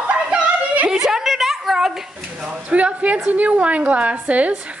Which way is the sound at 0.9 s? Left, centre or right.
Centre.